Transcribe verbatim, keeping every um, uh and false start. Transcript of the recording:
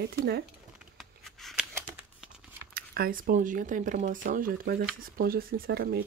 Né? A esponjinha tá em promoção, gente, mas essa esponja, sinceramente,